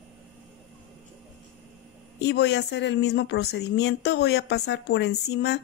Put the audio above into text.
Y voy a hacer el mismo procedimiento, voy a pasar por encima.